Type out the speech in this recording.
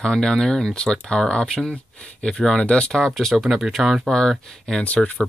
Icon down there and select power options. If you're on a desktop, just open up your charms bar and search for